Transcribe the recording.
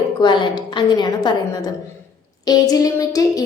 Equivalent അങ്ങനെയാണ് പറയുന്നത്. Age limit.